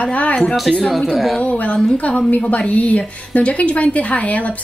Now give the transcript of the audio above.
Ah, ela era uma pessoa muito boa, ela nunca me roubaria. De onde é que a gente vai enterrar ela?